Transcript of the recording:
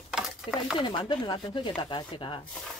제가 이전에 만들어 놨던 흙에다가 제가